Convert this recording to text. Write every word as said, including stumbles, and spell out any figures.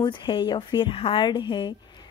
है या फिर हार्ड है।